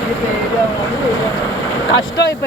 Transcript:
കഷ്ടമായി.